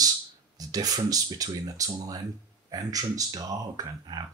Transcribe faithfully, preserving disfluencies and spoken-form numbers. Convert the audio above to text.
The difference between the tunnel en- entrance dark and out.